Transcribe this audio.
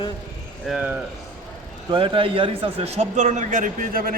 Toyota Yaris আছে, সব ধরনের গাড়ি পেয়ে যাবেন।